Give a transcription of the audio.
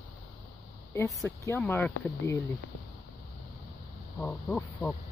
Essa aqui é a marca dele. Ó, o foco.